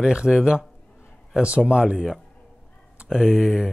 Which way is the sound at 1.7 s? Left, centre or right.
Right.